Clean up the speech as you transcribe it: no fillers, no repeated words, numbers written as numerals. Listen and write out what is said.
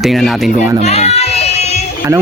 Tingnan natin kung ano meron. Anong